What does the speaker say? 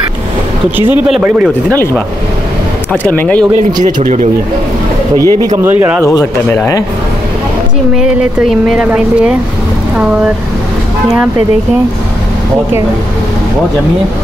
तो चीज़ें भी पहले बड़ी बड़ी होती थी ना लिजमा, आजकल महंगाई हो गई लेकिन चीज़ें छोटी छोटी हो गई, तो ये भी कमज़ोरी का राज हो सकता है मेरा है। जी मेरे लिए तो ये मेरा मील है। और यहाँ पे देखें बहुत ठीक है, बहुत यम्मी है।